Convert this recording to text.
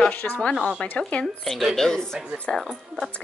Josh just won all of my tokens. Tengo dos. So that's great.